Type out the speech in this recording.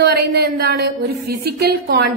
പറയുന്നത് എന്താണ്? ഒരു ഫിസിക്കൽ.